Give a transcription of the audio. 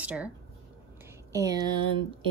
And